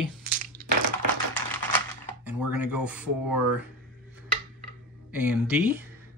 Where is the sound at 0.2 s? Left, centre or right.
Right.